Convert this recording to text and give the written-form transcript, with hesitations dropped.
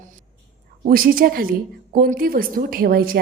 उशीच्या खाली कोणती वस्तू ठेवायची?